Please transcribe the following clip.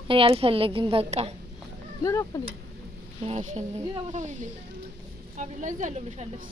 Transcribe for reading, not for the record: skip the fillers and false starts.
እኔ አልፈልግም፣ በቃ አልፈልግም።